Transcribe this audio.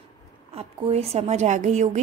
आपको ये समझ आ गई होगी।